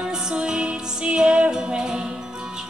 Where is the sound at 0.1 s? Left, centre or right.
Centre.